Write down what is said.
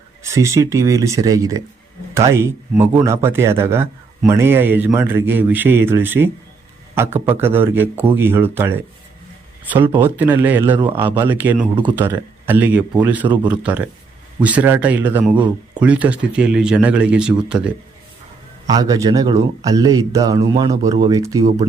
ಸಿಸಿಟಿವಿಯಲ್ಲಿ ಸೆರೆಯಾಗಿದೆ. ತಾಯಿ ಮಗು ನಾಪತ್ತೆಯಾದಾಗ ಮನೆಯ ಯಜಮಾನರಿಗೆ ವಿಷಯ ತಿಳಿಸಿ ಅಕ್ಕಪಕ್ಕದವರಿಗೆ ಕೂಗಿ ಹೇಳುತ್ತಾಳೆ. ಸ್ವಲ್ಪ ಹೊತ್ತಿನಲ್ಲೇ ಎಲ್ಲರೂ ಆ ಬಾಲಕಿಯನ್ನು ಹುಡುಕುತ್ತಾರೆ. ಅಲ್ಲಿಗೆ ಪೊಲೀಸರು ಬರುತ್ತಾರೆ. ಉಸಿರಾಟ ಇಲ್ಲದ ಮಗು ಕುಳಿತ ಸ್ಥಿತಿಯಲ್ಲಿ ಜನಗಳಿಗೆ ಸಿಗುತ್ತದೆ. ಆಗ ಜನಗಳು ಅಲ್ಲೇ ಇದ್ದ ಅನುಮಾನ ಬರುವ ವ್ಯಕ್ತಿಯೊಬ್ಬನ.